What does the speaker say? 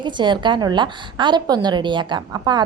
ചേർക്കാനുള്ള അരപ്പൊന്ന് റെഡിയാക്കാം. അപ്പോൾ.